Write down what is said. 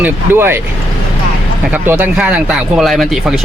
หนึบด้วย นะครับตัวตั้งค่าต่างๆพวงมาลัย multifunction.